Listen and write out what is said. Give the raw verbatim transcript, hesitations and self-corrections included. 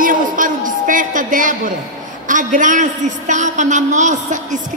Íamos para o Desperta Débora. A Grazi estava na nossa escritura.